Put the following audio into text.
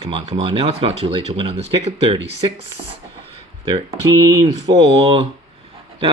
Come on, come on. Now it's not too late to win on this ticket. 36, 13, 4.